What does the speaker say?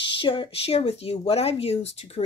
Share with you what I've used to create.